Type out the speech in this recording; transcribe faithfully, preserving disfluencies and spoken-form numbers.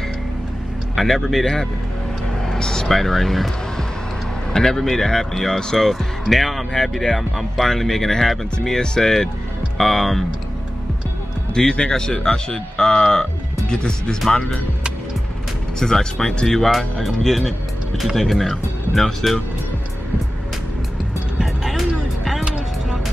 I never made it happen. It's a spider right here. I never made it happen, y'all. So now I'm happy that I'm, I'm finally making it happen. Tamia said, um, do you think I should I should uh, get this, this monitor? Since I explained to you why I'm getting it. What you thinking now? No, still? I, I don't know. I don't know what you're talking